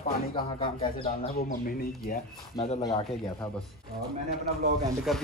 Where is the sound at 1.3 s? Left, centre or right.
Left.